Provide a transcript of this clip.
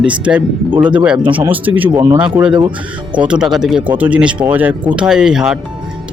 Describe বলে দেবো, একদম সমস্ত কিছু বর্ণনা করে দেবো, কত টাকা থেকে কত জিনিস পাওয়া যায়, কোথায় এই হাট।